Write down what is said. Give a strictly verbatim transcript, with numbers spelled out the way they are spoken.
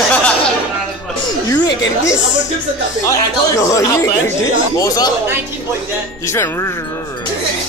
You ain't getting this. I, I told you No, you ain't getting this. What was that? nineteen point there. You just went.